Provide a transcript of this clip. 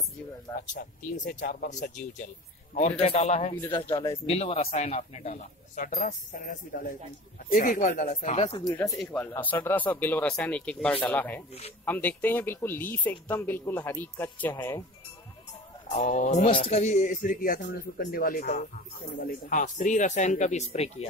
अच्छा, 3 से 4 बार सजीव जल। और क्या डाला है? बिल रस डाला है इसमें। बिल्व रसायन आपने डाला। सडरस? सडरस भी डाला है इसमें। एक एक बार डाला, सडरस और बिल रस एक बार डाला। सडरस और बिल्व रसायन एक एक बार डाला है। हम देखते हैं बिल्कुल लीफ एकदम बिल्कुल हरी कच्च है। और हुमस्ट का भी स्प्रे किया था हमने उसको, करने वाले का, करने वाले का। हाँ, श्री रसायन का भी स्प्रे किया।